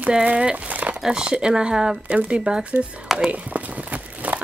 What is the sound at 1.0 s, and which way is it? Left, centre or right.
Speech, centre.